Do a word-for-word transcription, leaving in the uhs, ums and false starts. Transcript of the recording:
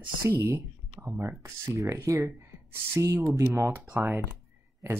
C, I'll mark C right here, C will be multiplied as